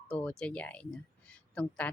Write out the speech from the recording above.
โตจะใหญ่นะ ต้องตัด